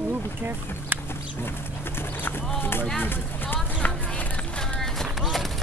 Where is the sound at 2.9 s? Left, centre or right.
Left.